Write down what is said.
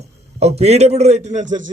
അപ്പോൾ PWD റേറ്റിനനുസരിച്ച്.